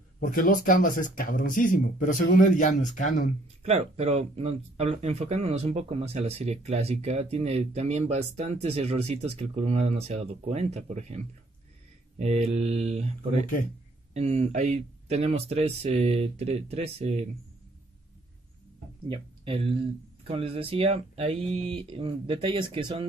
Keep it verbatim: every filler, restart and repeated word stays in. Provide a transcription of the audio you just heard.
Porque Lost Canvas es cabroncísimo, pero según él ya no es canon. Claro, pero no, enfocándonos un poco más a la serie clásica, tiene también bastantes errorcitos que el Kurumada no se ha dado cuenta, por ejemplo. El, por ¿Cómo qué? En, ahí tenemos tres, eh, tre- tres, eh, ya, el, como les decía, hay mm, detalles que son.